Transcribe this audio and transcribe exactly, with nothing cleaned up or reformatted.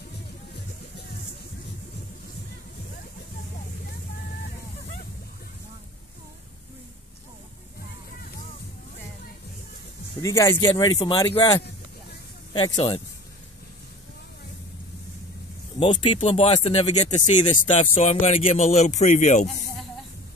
Are you guys getting ready for Mardi Gras? Excellent. Most people in Boston never get to see this stuff, so I'm gonna give them a little preview.